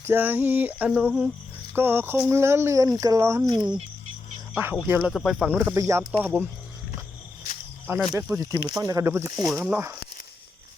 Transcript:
ใจอนงก็คงละเลือนกะลอน อ่ะโอเคเราจะไปฝั่งนู้นนะครับไปยามต่อครับผม อันนั้นเบสโพสิทีมไปฟังนะครับเดี๋ยวผมจะกู้นะครับเนาะ